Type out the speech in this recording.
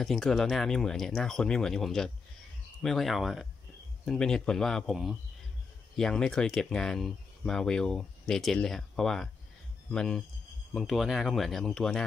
Figure แล้วหน้าไม่เหมือนเนี่ยหน้าคนไม่เหมือนนี่ผมจะ ไม่ค่อยเอาอะ นั่นเป็นเหตุผลว่าผม ยังไม่เคยเก็บงาน Marvel Legends เลยฮะเพราะว่า มัน บางตัวหน้าก็เหมือนเนี่ยบางตัวหน้า